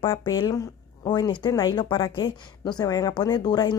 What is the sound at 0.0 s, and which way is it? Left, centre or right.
Speech, centre.